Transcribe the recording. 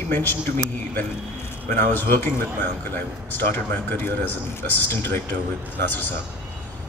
He mentioned to me when I was working with my uncle, I started my career as an assistant director with Nasir Saab.